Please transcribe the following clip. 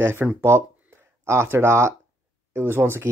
Different. But after that, it was once again.